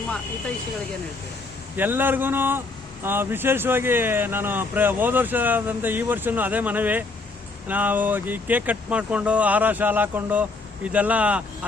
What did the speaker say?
ನಿಮ್ಮ ಹಿತೈಷಿಗಳಿಗೆ ಏನು ಹೇಳ್ತೀರಾ? ಎಲ್ಲರಿಗೂ ವಿಶೇಷವಾಗಿ ನಾನು ಹೋದ ವರ್ಷದಂತೆ ಈ ವರ್ಷವೂ ಅದೇ ಮನವಿ. ನಾವು ಈ ಕೇಕ್ ಕಟ್ ಮಾಡಿಕೊಂಡು, ಹಾರ ಶಾಲ್ ಹಾಕ್ಕೊಂಡು ಇದೆಲ್ಲ.